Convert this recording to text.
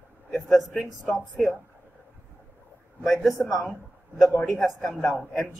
If the spring stops here, by this amount the body has come down, mg.